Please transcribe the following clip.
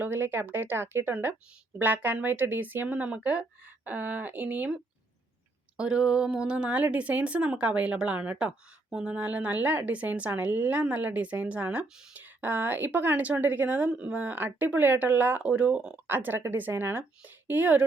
കാറ്റലോഗിലേക്ക് update ആക്കിയിട്ടുണ്ട്. Black and white DCM നമുക്ക് ഇനിയും ഒരു 3-4 ഡിസൈൻസ് നമുക്ക് അവൈലബിൾ ആണ് കേട്ടോ. 3-4 നല്ല ഡിസൈൻസാണ്, എല്ലാം നല്ല ഡിസൈൻസാണ്. ഇപ്പോൾ കാണിച്ചുകൊണ്ടിരിക്കുന്നതും അടിപൊളിയായിട്ടുള്ള ഒരു അജ്രക്ക് ഡിസൈനാണ്. ഈ ഒരു